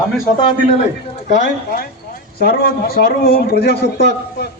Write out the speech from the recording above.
आम्ही स्वतः दिलेलं आहे. काय? सार्वभौम प्रजासत्ताक.